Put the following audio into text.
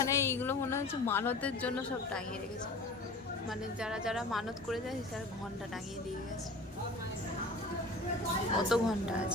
মানে এইগুলো মনে হচ্ছে মানতের জন্য সব টাঙিয়ে রেখেছে, মানে যারা যারা মানত করে যায় তারা ঘন্টা টাঙিয়ে দিয়ে গেছে, কত ঘন্টা আছে।